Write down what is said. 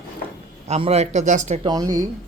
আমরা একটা জাস্ট একটা অনলি।